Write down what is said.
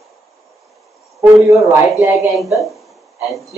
Hold your right leg ankle and